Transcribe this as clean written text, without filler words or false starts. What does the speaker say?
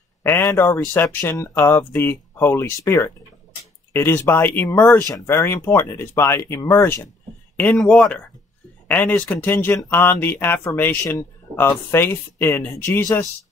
and our reception of the Holy Spirit. It is by immersion, very important. It is by immersion in water and is contingent on the affirmation of faith in Jesus.